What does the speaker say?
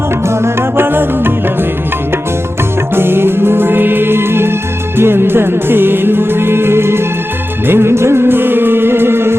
வளர வளரும் நிலவே. தேன்மொழி எந்த தேன்மொழி நெஞ்சம்.